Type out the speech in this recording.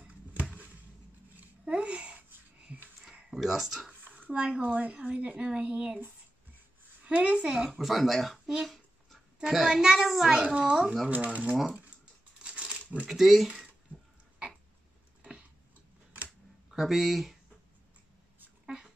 We lost. Rhyhorn. I don't know where he is. Who is it? Oh, we'll find him later. Yeah. So okay, I've got another Rhyhorn. Another Rhyhorn. Rookidee. Krabby.